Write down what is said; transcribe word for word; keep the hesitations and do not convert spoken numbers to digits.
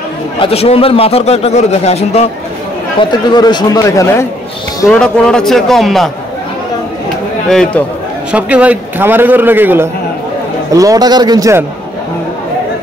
আচ্ছা সুমন ভাই, মাথার কয়েকটা গরু দেখে আসেন তো, প্রত্যেকটা গরু সুন্দর এখানে, কোনোটা কোনোটা চেয়ে কম না। এই তো সব কি ভাই খামারের গরু নাকি এগুলো? ল টাকার কিনছেন?